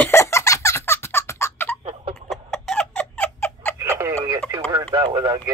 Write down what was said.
Can't even get two words out without getting.